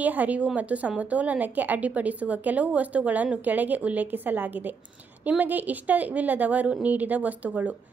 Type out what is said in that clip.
ಹರಿವು ಮತ್ತು ಸಮತೋಲನಕ್ಕೆ ಅಡ್ಡಿಪಡಿಸುವ ಕೆಲವು ವಸ್ತುಗಳನ್ನು ಕೆಳಗೆ ಉಲ್ಲೇಖಿಸಲಾಗಿದೆ. ನಿಮಗೆ ಇಷ್ಟವಿಲ್ಲದವರು ನೀಡಿದ ವಸ್ತುಗಳು.